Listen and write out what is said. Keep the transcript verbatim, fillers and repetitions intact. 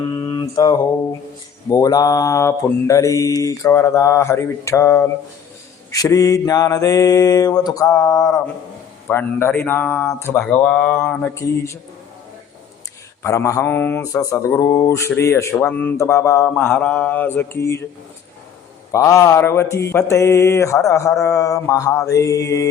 हो. बोला पुंडलिक वरदा हरिविठ्ठल. श्री ज्ञानदेव तुकाराम पंढरीनाथ भगवान की जय. परमहंस सद्गुरु श्री यशवंत बाबा महाराज की जय. पार्वती पते हर हर महादेव.